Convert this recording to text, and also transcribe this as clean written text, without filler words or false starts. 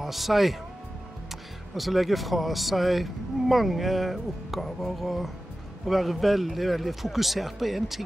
Seg. Altså legge fra seg mange oppgaver og være veldig, veldig fokusert på én ting.